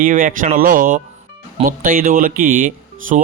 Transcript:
పర్యవేక్షణలో ముత్తైదువులకి.